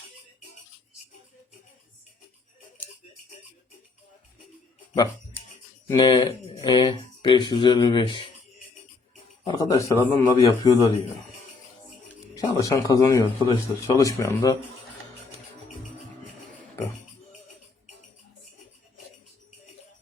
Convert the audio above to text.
Bak. NE 555. Arkadaşlar adamlar yapıyorlar ya. Çalışan kazanıyor arkadaşlar. Çalışmayan da bak.